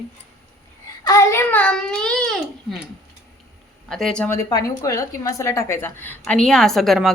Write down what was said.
अरे मम्मी. आता याच्यामध्ये पाणी उकळलं की मसाला टाकायचा आणि या असा गरमा.